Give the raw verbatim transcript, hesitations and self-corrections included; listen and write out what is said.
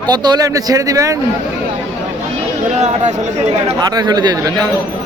কত হলে আপনি ছেড়ে দিবেন? আঠাশ হলে দিয়ে দিবেন না?